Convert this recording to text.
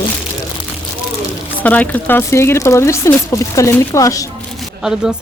Saray Kırtasiye'ye gelip alabilirsiniz. Popit kalemlik var. Aradığınız.